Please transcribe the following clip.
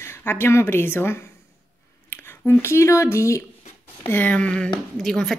Abbiamo preso un chilo di confetti.